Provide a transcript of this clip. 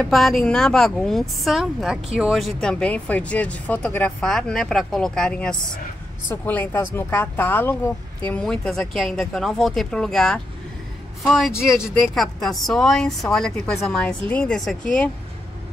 Reparem na bagunça. Aqui hoje também foi dia de fotografar, né, para colocarem as suculentas no catálogo. Tem muitas aqui ainda que eu não voltei pro lugar. Foi dia de decapitações. Olha que coisa mais linda isso aqui.